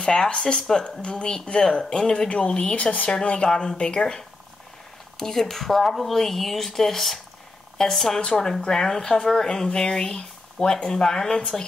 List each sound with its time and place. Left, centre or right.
0.0 s speech: left
3.4 s speech: left
5.2 s a woman's voice: centre